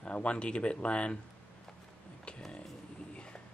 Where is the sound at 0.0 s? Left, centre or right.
Left.